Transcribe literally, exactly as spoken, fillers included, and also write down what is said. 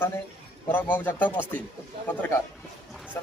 परागभाऊ जगताप असतील पत्रकार.